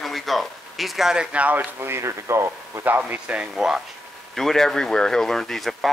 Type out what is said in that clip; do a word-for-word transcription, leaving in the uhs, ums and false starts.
And we go. He's got to acknowledge the leader to go without me saying watch. Do it everywhere. He'll learn these a